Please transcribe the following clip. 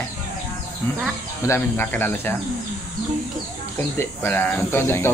Hmm? Madami na nakilala siya? Kunti pala. Kunti lang.